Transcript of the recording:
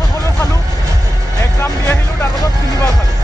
চালোঁ, এক্সাম দি আহিলোঁ, তাৰপাছত চিনেমা চালোঁ।